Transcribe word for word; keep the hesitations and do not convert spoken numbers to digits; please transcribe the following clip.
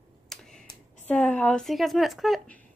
So I'll see you guys in my next clip.